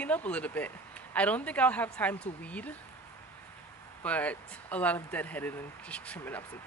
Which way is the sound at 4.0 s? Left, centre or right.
Centre.